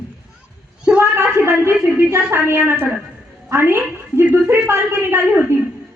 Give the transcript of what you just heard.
शिवा काशिदांची सिद्धीच्या शामियानाकडे आणि जी दुसरी पालखी निघाली होती.